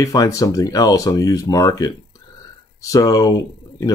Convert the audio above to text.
Find something else on the used market. So,